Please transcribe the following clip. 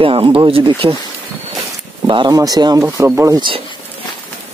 ଆମ୍ବ ହେଇଛି ଦେଖିବା, 12 ମାସିଆ ଆମ୍ବ ପ୍ରବଳ ହେଇଛି।